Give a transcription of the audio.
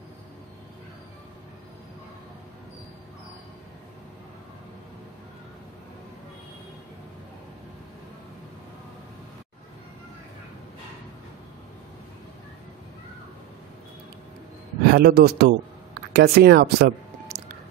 Hello दोस्तों, कैसे हैं आप सब।